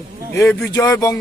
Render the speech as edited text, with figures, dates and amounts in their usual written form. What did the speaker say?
এই বিজয়।